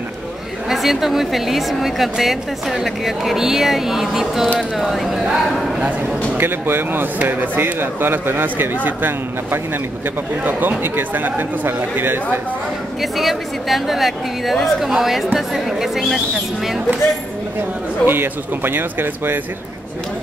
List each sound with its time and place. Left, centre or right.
0.7 s a woman's voice: centre
6.3 s speech: right
13.0 s a woman's voice: centre
18.0 s speech: right